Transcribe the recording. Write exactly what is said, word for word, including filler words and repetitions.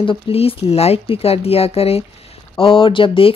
तो please like भी कर दिया करें और जब देख।